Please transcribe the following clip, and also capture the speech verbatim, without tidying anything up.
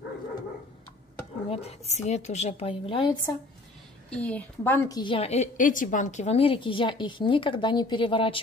Вот цвет уже появляется. И банки я, э, эти банки в Америке я их никогда не переворачиваю.